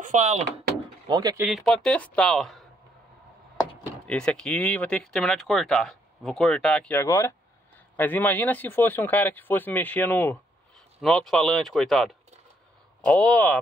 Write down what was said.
Falo. Bom que aqui a gente pode testar, ó. Esse aqui vai ter que terminar de cortar. Vou cortar aqui agora. Mas imagina se fosse um cara que fosse mexer no alto-falante, coitado. Ó,